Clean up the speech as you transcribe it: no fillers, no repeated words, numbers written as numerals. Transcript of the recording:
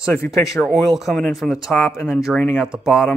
So if you picture oil coming in from the top and then draining out the bottom,